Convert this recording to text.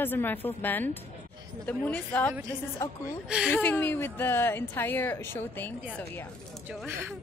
Assam Rifle Band. The moon is up. This is Aku briefing me with the entire show thing. Yeah. So yeah.